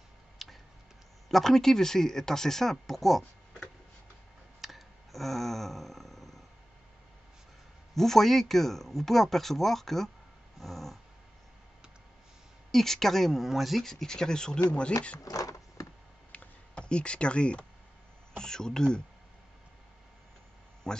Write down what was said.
La primitive ici est assez simple. Pourquoi? Vous voyez que vous pouvez apercevoir que x carré moins x, x carré sur 2 moins x, x carré sur 2 moins